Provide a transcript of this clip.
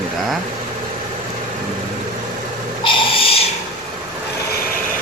입니다.